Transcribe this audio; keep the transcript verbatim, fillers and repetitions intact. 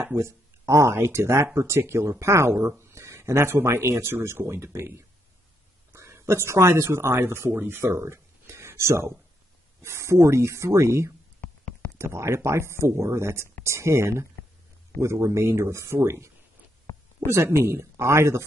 With I to that particular power, and that's what my answer is going to be. Let's try this with I to the forty-third. So forty-three divided by four, that's ten with a remainder of three. What does that mean? I to the